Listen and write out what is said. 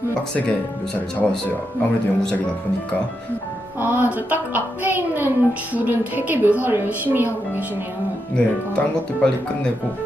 빡세게 묘사를 잡아줬어요. 아무래도 연구작이다 보니까. 아, 저 딱 앞에 있는 줄은 되게 묘사를 열심히 하고 계시네요. 네, 딴 것들 빨리 끝내고.